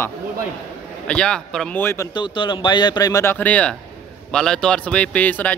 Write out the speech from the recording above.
អាយ៉ា6ពិន្ទុទល់នឹង3ហើយប្រិមិត្តអរគ្នា។ បាទ ឥឡូវទាត់ស្វីពីស្ដេច។